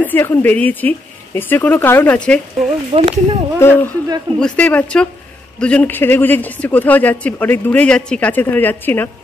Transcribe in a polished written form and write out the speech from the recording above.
এখন বেরিয়েছি, নিশ্চয়ই কোনো কারণ আছে। তো বুঝতেই পারছো, দুজন সেজে গুজে নিশ্চয়ই কোথাও যাচ্ছি, অনেক দূরে যাচ্ছি, কাছে ধারে যাচ্ছি না।